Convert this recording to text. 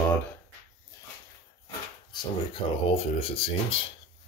Somebody cut a hole through this, it seems.